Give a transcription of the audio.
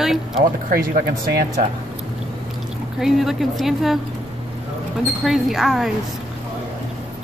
I want the crazy looking Santa. Crazy looking Santa with the crazy eyes.